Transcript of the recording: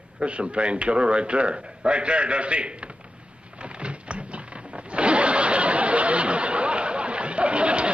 There's some painkiller right there. Right there, Dusty.